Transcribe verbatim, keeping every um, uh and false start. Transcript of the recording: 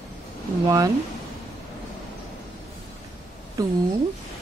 One, two.